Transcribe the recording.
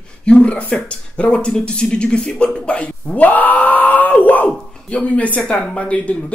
Yu rafet, rawatina tissu di jóge fii ba Dubaï. Waaw, yow mi may seetaan, maa ngay déglu.